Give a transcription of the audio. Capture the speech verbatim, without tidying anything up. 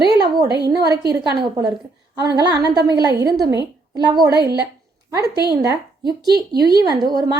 ஒரே லவ்வோட இன்ன வரைக்கும் இருக்கானுங்க போல இருக்கு. அவனுங்கெல்லாம் அண்ணன் தம்பிகளாக இருந்துமே லவ்வோட இல்லை. அடுத்து இந்த யுக்கி யுயி வந்து ஒரு.